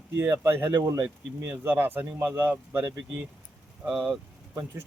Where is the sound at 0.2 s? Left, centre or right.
Right.